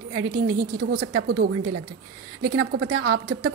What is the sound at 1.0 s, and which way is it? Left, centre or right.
A woman's voice, right.